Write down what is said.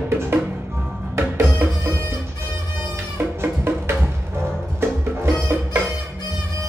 (no speech)